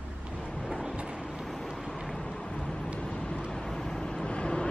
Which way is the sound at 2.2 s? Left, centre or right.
Centre.